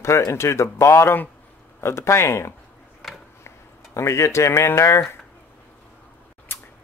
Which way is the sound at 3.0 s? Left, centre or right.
Centre.